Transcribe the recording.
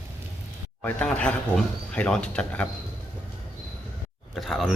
ไปตั้งกระทะครับผมให้ร้อนจัดๆนะครับ กระทะร้อน